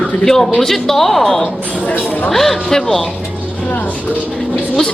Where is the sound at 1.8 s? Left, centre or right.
Left.